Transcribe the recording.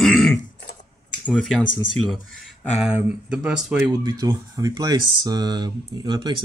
with Jansen Silver. The best way would be to replace.